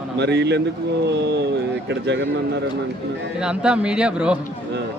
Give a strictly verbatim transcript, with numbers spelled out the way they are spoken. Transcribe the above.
మరి వీళ్ళు ఎందుకు ఇక్కడ జగన్ అన్నారని అంటున్నారు? ఇదంతా మీడియా బ్రో. ఆ.